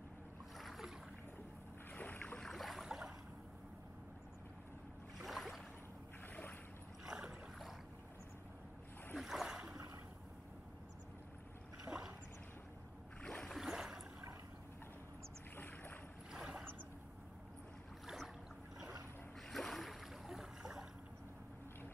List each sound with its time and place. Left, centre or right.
0.6 s boat: centre
2.0 s boat: left
2.3 s a sound: centre
5.2 s boat: centre
7.1 s boat: centre
9.2 s a sound: centre
11.9 s boat: centre
13.2 s a sound: centre
13.5 s boat: centre
15.5 s boat: left
16.3 s boat: centre
18.0 s boat: centre
19.5 s a sound: centre